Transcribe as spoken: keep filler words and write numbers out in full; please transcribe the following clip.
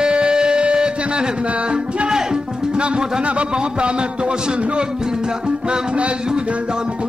Tẽngã rãmba na mota na ba bãng paama togs n loog pĩnda mam la zugdã zagem.